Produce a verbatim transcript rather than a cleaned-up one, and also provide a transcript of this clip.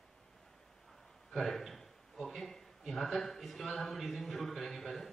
Correct, okay, यहाँ तक। इसके बाद हम रिज्यूम शूट करेंगे पहले।